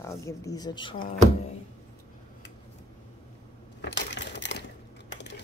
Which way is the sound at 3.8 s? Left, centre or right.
Left.